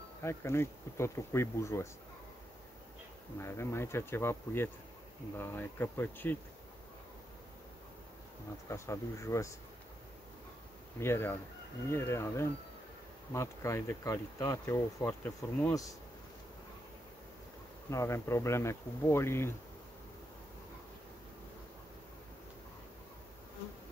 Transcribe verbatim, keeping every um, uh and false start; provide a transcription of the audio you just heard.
Hai că nu-i cu totul cuibul jos. Mai avem aici ceva puiet, dar e căpăcit. Matca s-a dus jos. Miere avem. Miere avem. Matca e de calitate, ou foarte frumos. Nu avem probleme cu bolii.